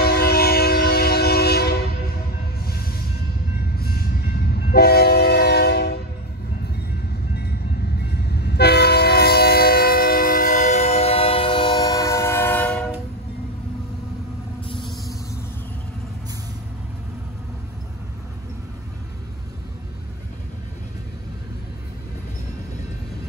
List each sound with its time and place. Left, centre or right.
0.0 s train: left
7.3 s train: left; by 12.8 s centre